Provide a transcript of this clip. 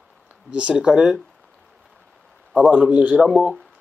Igisirikare abantu binjiramo.